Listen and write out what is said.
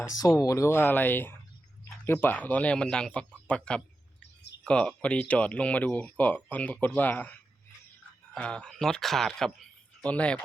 โซ่หรือว่าอะไร หรือเปล่าตอนแรกมันดังปักปักปักครับ ก็พอดีจอดลงมาดูก็ปรากฏว่า น็อตขาดครับ ตอนแรก